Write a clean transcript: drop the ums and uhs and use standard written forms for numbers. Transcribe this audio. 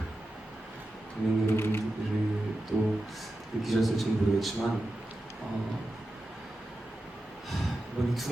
동료 여러분들이 또 느끼셨을지 모르겠지만 이번이 두